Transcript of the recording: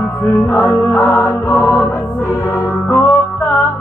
An ako masil.